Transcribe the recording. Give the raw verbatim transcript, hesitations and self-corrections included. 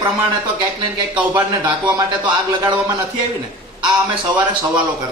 પ્રમાણે તો ક્યાંક ને ક્યાંક કૌભાંડને ઢાંકવા માટે તો આગ લગાડવામાં નથી આવી ને? આ અમે સવારે સવાલો કરતા.